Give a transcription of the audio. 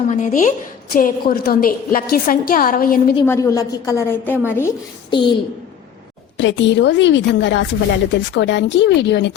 అనేది చేకూరుతుంది. లక్కీ సంఖ్య 68 మరియు లక్కీ కలర్ అయితే మరి టీల్. ప్రతిరోజు ఈ విధంగా రాశి ఫలాలు తెలుసుకోవడానికి వీడియోని.